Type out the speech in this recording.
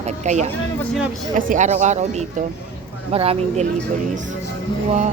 Bakit kaya? Kasi araw-araw dito, maraming deliveries. Wow.